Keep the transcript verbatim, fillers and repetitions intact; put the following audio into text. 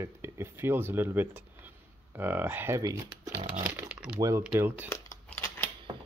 It, it feels a little bit uh, heavy, uh, well built.